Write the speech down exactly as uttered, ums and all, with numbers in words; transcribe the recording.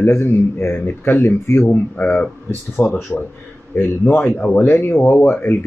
لازم نتكلم فيهم باستفاضة شوية. النوع الأولاني وهو.